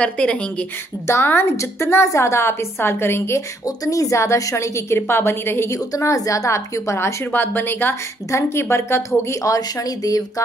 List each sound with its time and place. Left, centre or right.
0.0 s speech: centre
1.0 s a woman's voice: left
3.6 s a woman's voice: left
5.8 s a woman's voice: left
7.3 s a woman's voice: left
8.3 s a woman's voice: left